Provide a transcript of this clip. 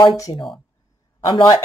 Writing on. I'm like,